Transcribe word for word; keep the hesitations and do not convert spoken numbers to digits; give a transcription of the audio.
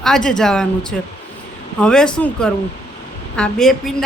આજે જવાનું છે. હવે શું કરવું? આ બે પીંડા.